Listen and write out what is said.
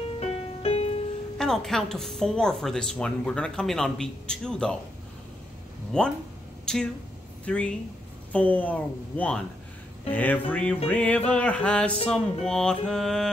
And I'll count to 4 for this one. We're going to come in on beat 2 though. 1, 2, 3, 4, 1. Every river has some water.